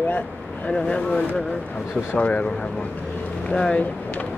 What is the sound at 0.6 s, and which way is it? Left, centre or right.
Speech, left.